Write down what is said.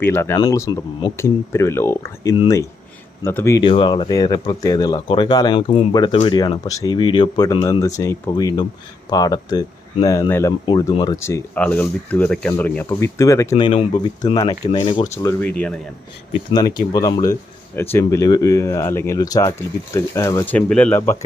പിള്ളേർ, ഞാൻ നിങ്ങൾ സ്വന്തം മുഖിൻ പെരുവല്ലൂർ. ഇന്നത്തെ വീഡിയോ വളരെയേറെ പ്രത്യേകതയുള്ള കുറേ കാലങ്ങൾക്ക് മുമ്പ് എടുത്ത വീഡിയോ ആണ്. പക്ഷേ ഈ വീഡിയോ ഇപ്പോൾ ഇടുന്നത് എന്താ വെച്ച് കഴിഞ്ഞാൽ ഇപ്പോൾ വീണ്ടും പാടത്ത് നിലം ഉഴുതുമറിച്ച് ആളുകൾ വിത്ത് വിതയ്ക്കാൻ തുടങ്ങി. അപ്പോൾ വിത്ത് വിതയ്ക്കുന്നതിന് മുമ്പ് വിത്ത് നനയ്ക്കുന്നതിനെ കുറിച്ചുള്ളൊരു വീഡിയോ ആണ് ഞാൻ. വിത്ത് നനയ്ക്കുമ്പോൾ നമ്മൾ ചെമ്പിൽ അല്ലെങ്കിൽ ഒരു ചാക്കിൽ വിത്ത്, ചെമ്പിലല്ല.